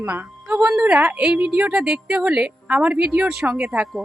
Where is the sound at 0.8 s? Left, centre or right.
Right.